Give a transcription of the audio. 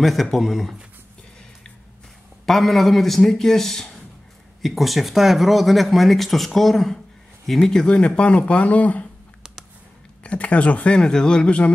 Μεθεπόμενο. Πάμε να δούμε τις νίκες. 27 ευρώ, δεν έχουμε ανοίξει το σκορ. Η νίκη εδώ είναι πάνω πάνω. Κάτι χαζοφαίνεται εδώ, ελπίζω να μην.